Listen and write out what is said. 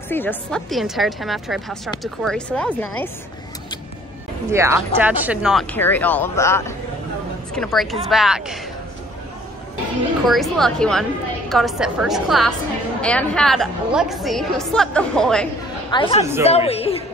Lexi just slept the entire time after I passed her off to Corey, so that was nice. Yeah, Dad should not carry all of that. It's gonna break his back. Corey's the lucky one. Got to sit first class and had Lexi, who slept the whole way. I had Zoe.